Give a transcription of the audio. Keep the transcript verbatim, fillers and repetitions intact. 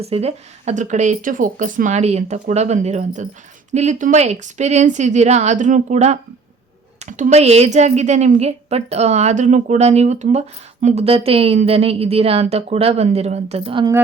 ಇದೆ, ಅದ್ರ ಕಡೆ ಹೆಚ್ಚು ಫೋಕಸ್ ಮಾಡಿ ಅಂತ ಕೂಡ ಬಂದಿರುವಂಥದ್ದು. ಇಲ್ಲಿ ತುಂಬ ಎಕ್ಸ್ಪೀರಿಯೆನ್ಸ್ ಇದ್ದೀರಾ, ಆದ್ರೂ ಕೂಡ ತುಂಬ ಏಜ್ ಆಗಿದೆ ನಿಮಗೆ, ಬಟ್ ಆದ್ರೂ ಕೂಡ ನೀವು ತುಂಬ ಮುಗ್ಧತೆಯಿಂದನೇ ಇದ್ದೀರಾ ಅಂತ ಕೂಡ ಬಂದಿರುವಂಥದ್ದು. ಹಂಗಾಗಿ.